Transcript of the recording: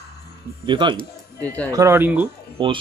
デザイン？デザイン。カラーリングを。